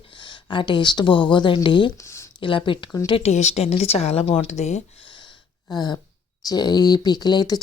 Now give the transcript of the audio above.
ఆ టేస్ట్ బాగోదండి. ఇలా పెట్టుకుంటే టేస్ట్ అనేది చాలా బాగుంటుంది. ఈ పికిల్ అయితే.